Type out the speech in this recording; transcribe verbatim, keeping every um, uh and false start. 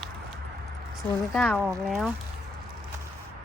ศูนย์เก้าออกแล้ว